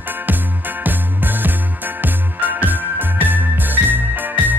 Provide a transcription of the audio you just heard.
(no speech)